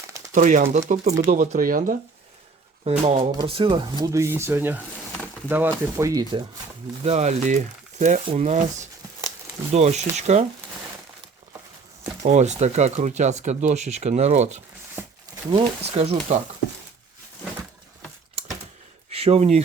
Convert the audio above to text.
Троянда, тобто медова троянда. Мене мама попросила, буду її сьогодні давати поїти. Далі це у нас дощечка. Ось така крутяцька дощечка, народ. Ну, скажу так. Що в ній?